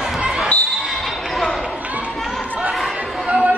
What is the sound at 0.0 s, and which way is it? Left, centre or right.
Basketball bounce, centre.